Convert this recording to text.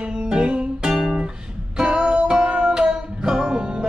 นี้ กลัวว่ามันคงไม